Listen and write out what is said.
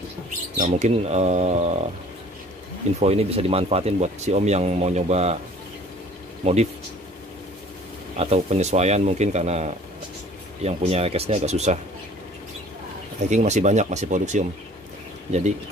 Nah mungkin info ini bisa dimanfaatin buat si om yang mau nyoba modif atau penyesuaian, mungkin karena yang punya case-nya agak susah. Viking masih banyak, masih produksi om. Jadi.